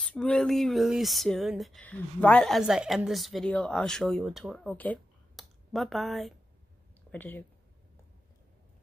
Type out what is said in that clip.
Really, really soon. Right as I end this video, I'll show you a tour, okay? Bye-bye. Ready to.